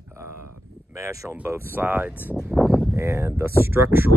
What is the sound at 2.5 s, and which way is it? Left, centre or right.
Speech, centre.